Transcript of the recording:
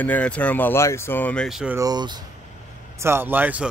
In there and turn my lights on, make sure those top lights up.